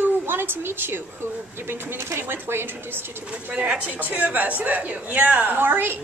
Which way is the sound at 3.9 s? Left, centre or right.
Right.